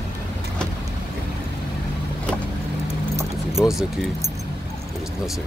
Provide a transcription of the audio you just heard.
If you lost the key, there is nothing.